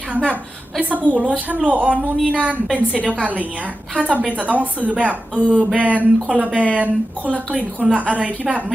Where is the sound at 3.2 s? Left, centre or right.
Right.